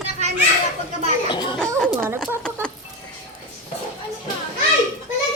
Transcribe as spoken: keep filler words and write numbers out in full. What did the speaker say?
Nakain mo nila pagkabata. Oo nga, nagpapaka. Ay!